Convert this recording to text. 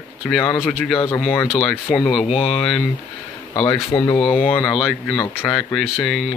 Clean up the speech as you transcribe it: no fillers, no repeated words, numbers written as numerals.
To be honest with you guys, I'm more into like Formula One. I like Formula One. I like, you know, track racing.